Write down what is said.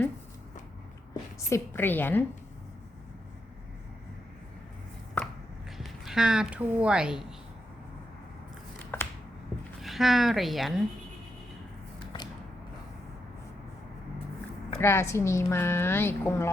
10เหรียญ 5ถ้วย 5เหรียญ ราชินีไม้กง